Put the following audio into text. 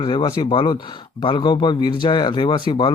રહેવાસી ભાલોદ, ભાર્ગવભાઈ વિરજાયા, રહેવાસી ભાલોદ.